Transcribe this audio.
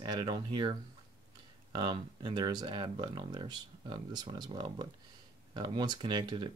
Added on here, and there is an add button on theirs, this one as well. But once connected, it